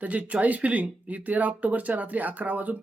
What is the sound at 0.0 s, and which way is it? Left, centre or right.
Speech, right.